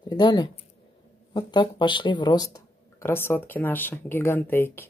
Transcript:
Видали? Вот так пошли в рост красотки наши, гигантейки.